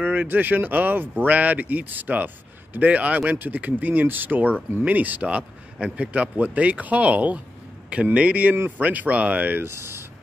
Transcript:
Edition of Brad Eats Stuff. Today I went to the convenience store Ministop and picked up what they call Canadian French fries.